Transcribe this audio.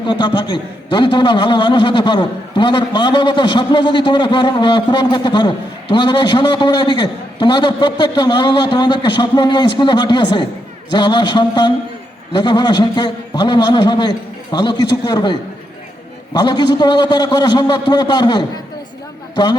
কথা থাকে। যদি তোমরা ভালো মানুষ হতে পারো, তোমাদের মা বাবাদের স্বপ্ন যদি তোমরা পূরণ করতে পারো, তোমাদের এই শোনো তোমরা এদিকে, তোমাদের প্রত্যেকটা মা বাবা তোমাদেরকে স্বপ্ন নিয়ে স্কুলে পাঠিয়েছে যে আমার সন্তান লেখাপড়া শিখে ভালো মানুষ হবে, ভালো কিছু করবে, ভালো কিছু তোমাদের দ্বারা করা সম্ভব, তোমরা পারবে। তো আমি।